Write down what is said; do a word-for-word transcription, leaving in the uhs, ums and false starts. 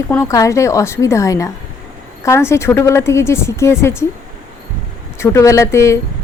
কোনো কাজটাই অসুবিধা হয় না, কারণ সেই ছোটোবেলা থেকে যে শিখে এসেছি। ছোটোবেলাতে।